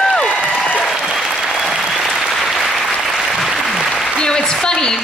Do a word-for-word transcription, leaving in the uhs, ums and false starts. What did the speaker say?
You know, it's funny.